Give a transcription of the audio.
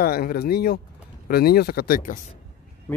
En Fresnillo, Zacatecas.